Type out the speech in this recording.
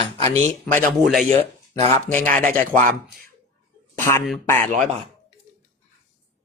อันนี้ไม่ต้องพูดอะไรเยอะนะครับ ง่ายๆได้ใจความ1,800 บาท